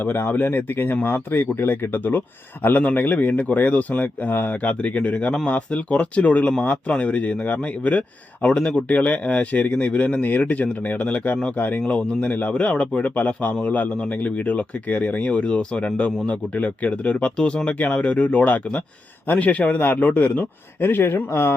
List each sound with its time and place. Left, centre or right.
0.0 s a man's voice: left